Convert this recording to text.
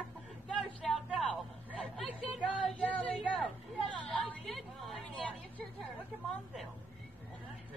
Go, Shell, go. I did. Go, Shelly, go. Yeah, I did. I mean, Annie, it's your turn. What can Mom do?